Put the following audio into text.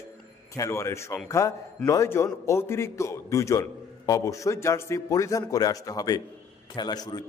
খেলোয়াড়ের সংখ্যা 9 জন, অতিরিক্ত 2 জন। অবশ্যই জার্সি পরিধান করে আসতে হবে। খেলা শুরু।